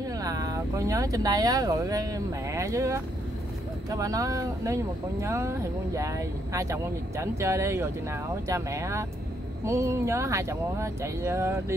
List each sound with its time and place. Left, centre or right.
0.2 s speech: centre